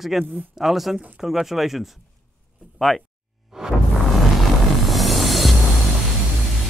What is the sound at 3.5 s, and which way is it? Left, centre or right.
Music, centre.